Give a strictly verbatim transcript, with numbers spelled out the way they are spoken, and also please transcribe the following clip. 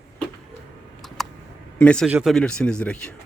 Mesaj atabilirsiniz direkt.